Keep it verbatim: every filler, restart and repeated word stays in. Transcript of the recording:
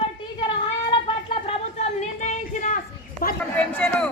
Teacher ఆయాల పట్ల ప్రభుత్వం నిర్ణయించిన పెన్షన్.